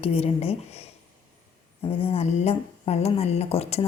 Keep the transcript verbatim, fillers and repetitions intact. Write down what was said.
വരുന്നുണ്ട്. അപ്പോൾ ഇത് നല്ല വെള്ളം നല്ല കുറച്ച്.